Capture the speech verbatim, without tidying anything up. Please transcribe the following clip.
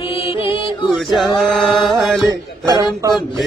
उजाले। परम पम।